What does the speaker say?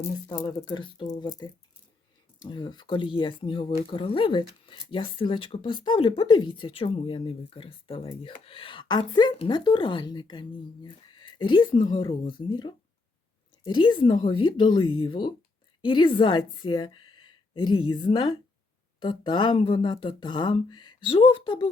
Не стала використовувати в кольє снігової королеви. Я ссылочку поставлю, подивіться, чому я не використала їх. А це натуральне каміння різного розміру, різного відливу, ірізація різна, то там вона, то там. Жовта.